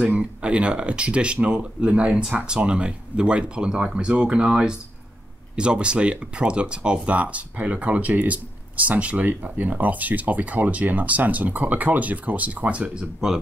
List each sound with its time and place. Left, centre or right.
0.0 s speech: centre